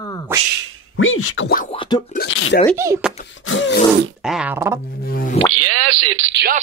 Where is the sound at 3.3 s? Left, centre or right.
Left.